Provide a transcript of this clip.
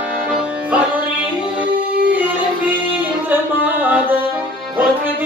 Valurile vin grămadă, vor.